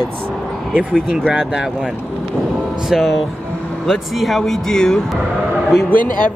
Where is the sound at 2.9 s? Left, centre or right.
Centre.